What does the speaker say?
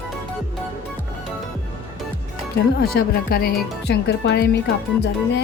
तर अशा प्रकारे हे शंकरपाळे मी कापून झालेले आहे.